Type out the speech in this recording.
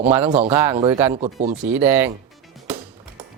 ออกมาทั้งสองข้าง โดยการกดปุ่มสีแดง